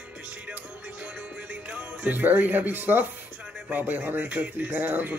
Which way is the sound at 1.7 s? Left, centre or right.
Right.